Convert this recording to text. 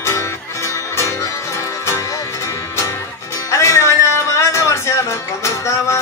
Alegre bailaba la marciana cuando estaba.